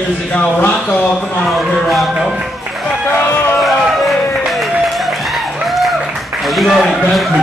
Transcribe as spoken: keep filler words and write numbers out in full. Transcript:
Years ago, Rocco, come on over here, Rocco. Rocco! Oh, you've already been through.